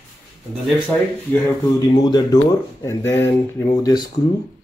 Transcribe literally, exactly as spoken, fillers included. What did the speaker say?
On the left side you have to remove the door and then remove the screw.